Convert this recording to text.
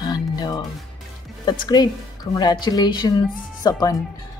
And that's great. Congratulations, Sapan.